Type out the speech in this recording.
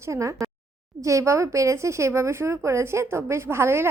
না, যেইভাবে পেরেছে সেইভাবে শুরু করেছে, তো বেশ ভালোই।